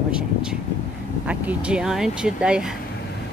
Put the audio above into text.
Gente, aqui diante da